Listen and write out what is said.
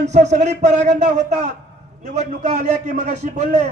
माणसं सगळी परागंदा होतात. निवडणुका आल्या की मगाशी बोलले.